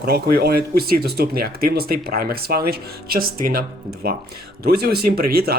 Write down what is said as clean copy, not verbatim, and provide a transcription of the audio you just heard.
Кроковий огляд усіх доступних активностей Primex Vanish, частина 2. Друзі, усім привіт!